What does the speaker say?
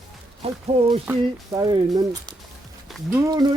살포시 쌓여있는 눈의.